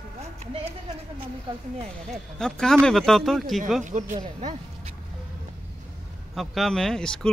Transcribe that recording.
नहीं, ऐसे करने से मम्मी कल से नहीं आएगा रे। आप कहाँ में बताओ तो, की को? गुड गर्ल है ना? आप कहाँ में? स्कूल।